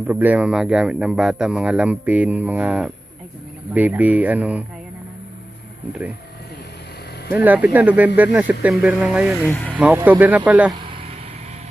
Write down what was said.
Problema mga gamit ng bata, mga lampin, mga Ay, kami nang baby, ano. Kaya na namin, sir. Andre. Kasi Lapit na, November na, September na ngayon eh. Mga October na pala.